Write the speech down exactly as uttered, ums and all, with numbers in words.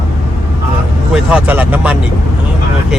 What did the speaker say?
กล้วยทอดสลัดน้ำมันอีก โอเค